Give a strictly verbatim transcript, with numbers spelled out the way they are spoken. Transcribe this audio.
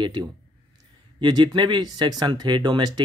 ये जितने भी सेक्शन थे डोमेस्टिक।